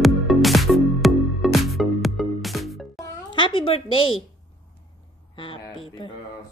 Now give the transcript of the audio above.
Happy birthday! Happy birthday.